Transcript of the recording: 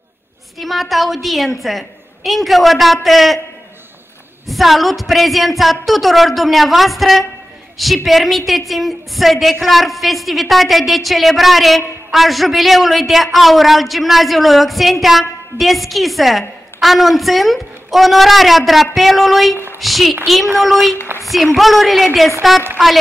Stimată audiență, încă o dată salut prezența tuturor dumneavoastră și permiteți-mi să declar festivitatea de celebrare a jubileului de aur al Gimnaziului Ocsentea deschisă, anunțând onorarea drapelului și imnului, simbolurile de stat ale